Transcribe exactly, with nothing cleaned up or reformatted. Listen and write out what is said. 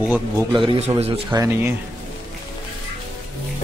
बहुत भूख लग रही है, सुबह से कुछ खाया नहीं है।